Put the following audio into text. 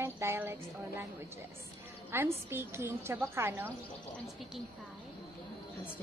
Dialects or languages. I'm speaking Chabacano. I'm speaking Thai. I'm